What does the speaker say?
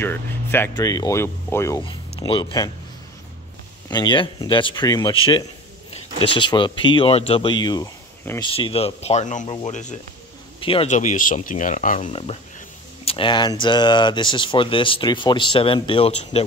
Your factory oil pan. And yeah, that's pretty much it. This is for the PRW. Let me see the part number. What is it? PRW something. I don't remember. And this is for this 347 build that